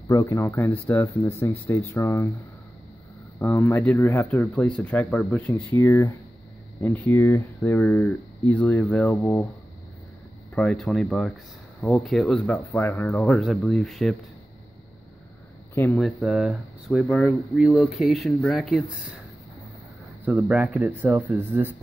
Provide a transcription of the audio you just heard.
Broken all kinds of stuff, and this thing stayed strong. I did have to replace the trackbar bushings here and here. They were easily available, probably 20 bucks. The whole kit was about $500, I believe, shipped. Came with sway bar relocation brackets. So the bracket itself is this